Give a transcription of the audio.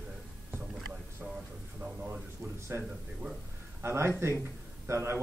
Someone like Sartre or the phenomenologist would have said that they were. And I think that I